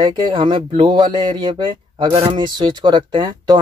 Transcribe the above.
है कि हमें ब्लू वाले एरिया पे अगर हम इस स्विच को रखते हैं तो।